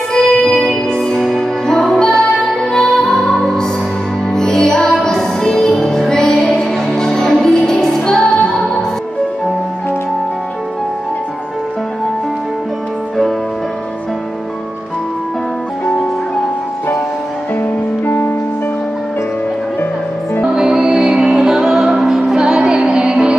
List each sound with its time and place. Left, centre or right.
0.2 s music: centre
1.1 s music: centre
1.7 s music: centre
17.6 s music: left
20.4 s music: centre